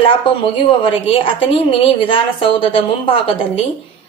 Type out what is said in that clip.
ಕಲಾಪ ಮುಗಿಯುವವರೆಗೆ ಅಥಣಿ ಮಿನಿ ವಿಧಾನಸೌಧದ ಮುಂಭಾಗದಲ್ಲಿ.